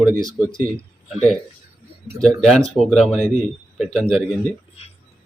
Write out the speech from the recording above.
కూడా తీసుకొచ్చి అంటే డ్యాన్స్ ప్రోగ్రామ్ అనేది పెట్టడం జరిగింది.